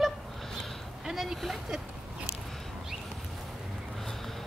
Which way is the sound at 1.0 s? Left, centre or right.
Centre.